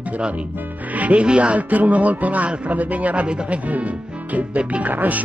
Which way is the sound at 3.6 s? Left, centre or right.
Right.